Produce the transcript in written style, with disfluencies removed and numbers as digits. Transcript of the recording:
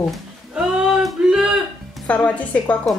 Oh, bleu. Farwati, c'est quoi comme